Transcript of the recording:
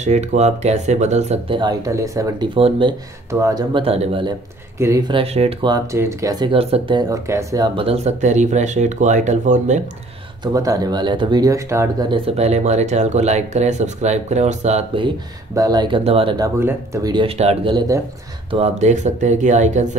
Rate को आप कैसे बदल सकते हैं itel A70 phone में, तो आज हम बताने वाले हैं कि रिफ्रेश रेट को आप चेंज कैसे कर सकते हैं और कैसे आप बदल सकते हैं रिफ्रेश रेट को आईटेल फ़ोन में, तो बताने वाले हैं। तो वीडियो स्टार्ट करने से पहले हमारे चैनल को लाइक करें, सब्सक्राइब करें और साथ में ही बेल आइकन दबाना ना भूलें। तो वीडियो स्टार्ट कर लेते हैं। तो आप देख सकते हैं कि आइकन से